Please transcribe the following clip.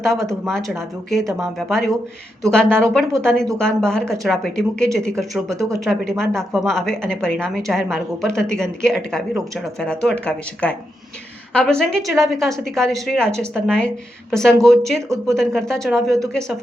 વધુમાં જણાવ્યું કે તમામ વેપારીઓ, દુકાનદારો પણ પોતાની દુકાન બહાર કચરાપેટી મૂકે, જેથી કચરો બધો કચરાપેટીમાં જ નાખવામાં આવે અને પરિણામે જાહેર માર્ગો પર થતી ગંદકી અટકાવી રોગચાળો ફેલાતો અટકાવી શકાય. આ પ્રસંગે જિલ્લા વિકાસ અધિકારી શ્રી રાજેશ તન્નાએ પ્રસંગોચિત ઉદ્બોધન કરતા જણાવ્યું હતું કે.